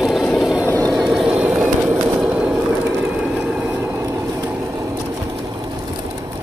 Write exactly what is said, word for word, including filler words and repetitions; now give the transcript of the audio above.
(no speech)